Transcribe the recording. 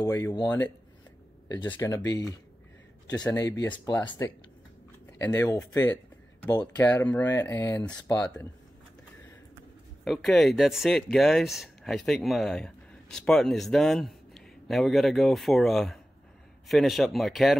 The way you want it. It's just gonna be just an ABS plastic, and they will fit both catamaran and Spartin. Okay, that's it, guys. I think my Spartin is done. Now we gotta go for finish up my catamaran.